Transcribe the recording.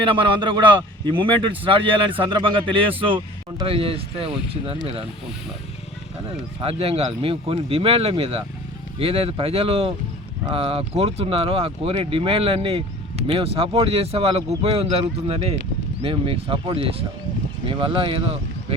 మనం అందరూ కూడా ఈ మూమెంట్ స్టార్ట్ చేయాలని సందర్భంగా తెలియజేస్తూ, ఒంటరి చేస్తే వచ్చిందని మీరు అనుకుంటున్నారు, కానీ అది సాధ్యం కాదు. మేము కొన్ని డిమాండ్ల మీద ఏదైతే ప్రజలు కోరుతున్నారో ఆ కోరే డిమాండ్లన్నీ మేము సపోర్ట్ చేస్తే వాళ్ళకు ఉపయోగం జరుగుతుందని మేము మీకు సపోర్ట్ చేశాం. మీ వల్ల ఏదో.